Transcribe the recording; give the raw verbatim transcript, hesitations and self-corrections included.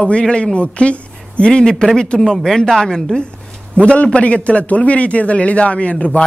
உயிர்களையும் நோக்கி இனி இந்த பிறவி துன்பம் வேண்டாம் என்று முதல் பதிகத்தில் தொல்வினை தீர்தல் எளிதாமே என்று பாடி.